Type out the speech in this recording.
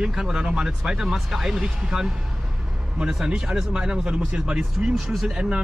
Kann oder nochmal eine zweite Maske einrichten kann. Man das dann nicht alles immer ändern muss, weil du musst jetzt mal die Stream-Schlüssel ändern.